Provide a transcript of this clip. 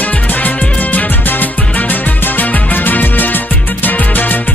(no speech)